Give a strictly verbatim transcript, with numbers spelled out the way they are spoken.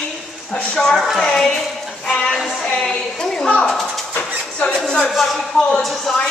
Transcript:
A Shar-Pei, and a Pug. So it's so what we call a design.